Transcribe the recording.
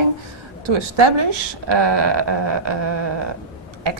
To establish.